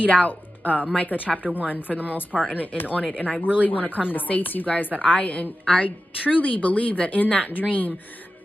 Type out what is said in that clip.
Out Micah chapter 1 for the most part and on it. And I really want to come to say to you guys that I truly believe that in that dream,